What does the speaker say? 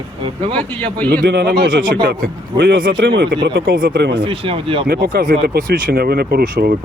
Давайте я поеду. Людина не може чекати. Ви його затримуєте? Протокол затримання. Посвідчення водія, Не будь ласка. показуйте посвідчення, ви не порушували.